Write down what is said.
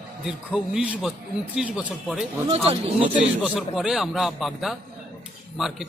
দীর্ঘ 29 বছর পরে, 29 বছর পরে আমরা বাগদা মার্কেট।